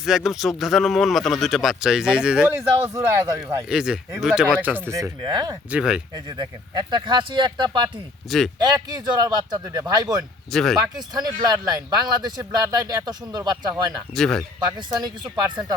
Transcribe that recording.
একদম চোখ ধাঁধানো মন মাতানো দুইটা বাচ্চা, এই যে এই যে কলিজাও জুড়ায়া যাবে ভাই। এই যে দুইটা বাচ্চা আসতেছে। হ্যাঁ জি ভাই। এই যে দেখেন, একটা খাসি একটা পাটি, জি, একই জোড়ার বাচ্চা দুইটা ভাই বোন। জি ভাই। পাকিস্তানি ব্লাড লাইন, বাংলাদেশের ব্লাড লাইন এত সুন্দর বাচ্চা হয় না। জি ভাই। পাকিস্তানি কিছু পার্সেন্ট।